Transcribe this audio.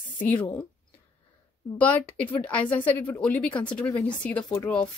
0. But it would, as I said, it would only be considerable when you see the photo of